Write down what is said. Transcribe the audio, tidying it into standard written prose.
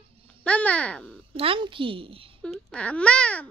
মামা। নাম কি? মামা।